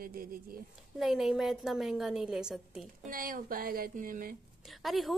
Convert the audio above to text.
दे दीजिए। नहीं नहीं, मैं इतना महंगा नहीं ले सकती। नहीं हो पाएगा इतने में। अरे हो।